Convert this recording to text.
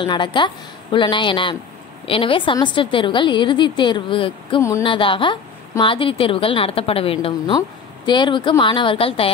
நடக்க உள்ளன என. எனவே செமஸ்டர் தேர்வுகள் இறுதித் தேர்வுக்கு முன்னதாக மாதிரி தேர்வுகள் நடத்தப்பட வேண்டும்னும், தேர்வுக்கு மாணவர்கள்.